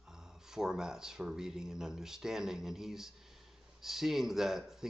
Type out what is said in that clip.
formats for reading and understanding. And he's seeing that